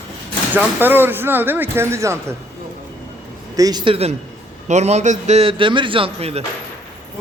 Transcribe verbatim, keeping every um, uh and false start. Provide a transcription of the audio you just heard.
Jantları orijinal değil mi? Kendi jantı. Değiştirdin. Normalde de, demir jant mıydı?